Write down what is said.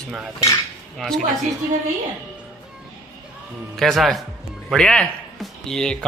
में आया था वहाँ की डिब्बी में। कैसा है? बढ़िया है। ये।